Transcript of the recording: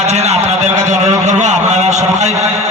আছেন, আপনাদের কাছে অনুরোধ করবো আপনারা সবাই।